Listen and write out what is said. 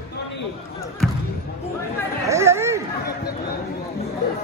Ahí, ahí.